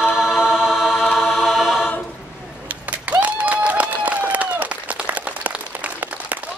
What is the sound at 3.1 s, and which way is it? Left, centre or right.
Applause, right.